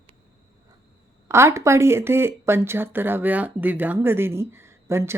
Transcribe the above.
आटपाडी येथे 75व्या दिव्यांग दिनी.